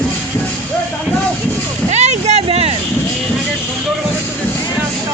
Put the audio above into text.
এই যে ভ্যান।